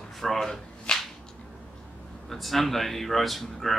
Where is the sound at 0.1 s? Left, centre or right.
Centre.